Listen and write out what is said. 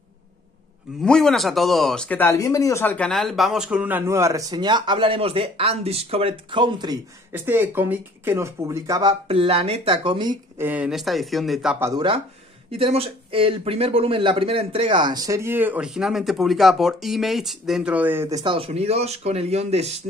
Muy buenas a todos, ¿qué tal? Bienvenidos al canal, vamos con una nueva reseña. Hablaremos de Undiscovered Country, este cómic que nos publicaba Planeta Cómic en esta edición de tapa dura. Y tenemos el primer volumen, la primera entrega, serie originalmente publicada por Image dentro de Estados Unidos, con el guión de